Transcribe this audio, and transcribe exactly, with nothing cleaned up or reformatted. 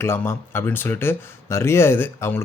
இருக்கலாமா அப்படின்னு சொல்லிட்டு நிறைய இது அவங்களுக்கு.